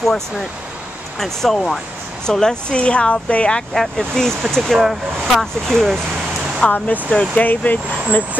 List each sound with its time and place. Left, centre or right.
0.0 s speech: centre
3.7 s speech: centre
4.7 s speech: centre
5.3 s speech: centre
6.7 s speech: left